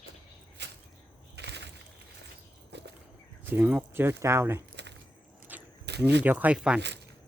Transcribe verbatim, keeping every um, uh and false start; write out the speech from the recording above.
เสียงนกเจ้าเจ้าเลย ทีนี้เดี๋ยวค่อยฟัน